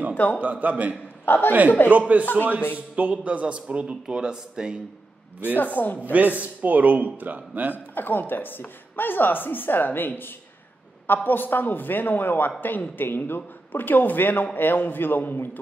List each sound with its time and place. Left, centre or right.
0.1 s a woman's voice: left
0.4 s a man's voice: right
1.2 s a man's voice: left
1.9 s a man's voice: right
2.2 s a woman's voice: left
3.0 s a man's voice: right
5.6 s a woman's voice: left
6.1 s a man's voice: right
7.7 s a woman's voice: left